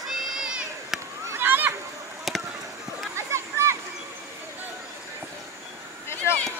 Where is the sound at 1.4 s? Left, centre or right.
Right.